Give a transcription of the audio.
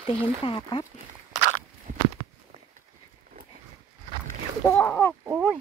แต่เห็นตาปั๊บ โอ้ โอ้ย